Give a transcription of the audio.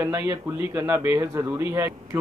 करना या कुल्ली करना बेहद ज़रूरी है।